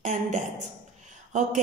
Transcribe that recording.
And that. Ok.